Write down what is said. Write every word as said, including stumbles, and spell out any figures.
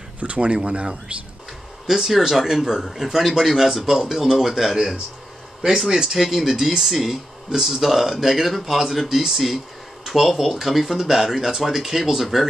for twenty-one hours. This here is our inverter, and for anybody who has a boat, they'll know what that is. Basically, it's taking the D C, this is the negative and positive D C, twelve volt coming from the battery. That's why the cables are very